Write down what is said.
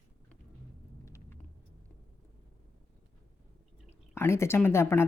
आणि त्याच्यामध्ये आपण.